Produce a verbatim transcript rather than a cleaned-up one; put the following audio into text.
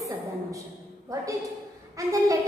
Southern Ocean. Got it? And then let